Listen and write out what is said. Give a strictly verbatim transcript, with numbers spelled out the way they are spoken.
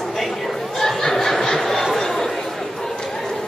Thank you.